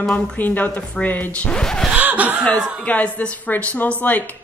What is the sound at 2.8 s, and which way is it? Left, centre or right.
Speech, left.